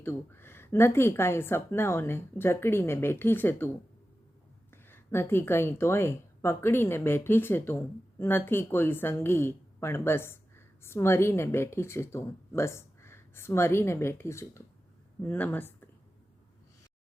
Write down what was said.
તું. નથી કાંઈ સપનાઓને જકડીને બેઠી છે તું. નથી કંઈ તોય પકડીને બેઠી છે તું. નથી કોઈ સંગી પણ બસ સ્મરીને બેઠી છે તું, બસ સ્મરીને બેઠી છે તું. નમસ્તે.